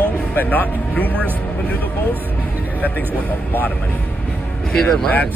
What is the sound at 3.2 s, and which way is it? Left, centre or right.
Speech, left.